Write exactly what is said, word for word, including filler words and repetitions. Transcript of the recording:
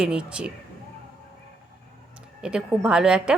নিচ্ছি। এতে খুব ভালো একটা।